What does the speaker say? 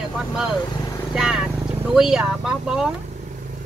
គាត់មើលចាជំនួយរបស់បង។